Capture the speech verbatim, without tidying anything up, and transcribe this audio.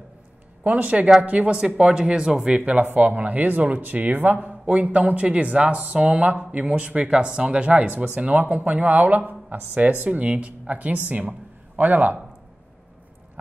Quando chegar aqui, você pode resolver pela fórmula resolutiva ou então utilizar a soma e multiplicação das raízes. Se você não acompanhou a aula, acesse o link aqui em cima. Olha lá.